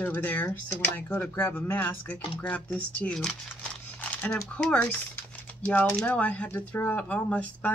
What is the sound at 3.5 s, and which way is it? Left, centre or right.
Crumpling, centre.